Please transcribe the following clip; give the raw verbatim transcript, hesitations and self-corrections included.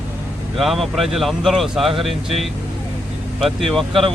గ్రామ ప్రజలందరూ సహకరించి ప్రతి ఒక్కరు.